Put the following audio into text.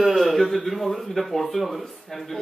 Çiğ köfte dürüm alırız, bir de porsiyon alırız. Hem dürüm.